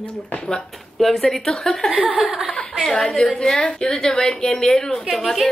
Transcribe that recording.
Nggak bisa ditelan. Selanjutnya kita cobain candy dulu. Candy.